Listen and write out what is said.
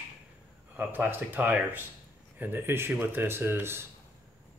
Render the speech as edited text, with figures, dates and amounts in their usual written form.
Plastic tires. And the issue with this is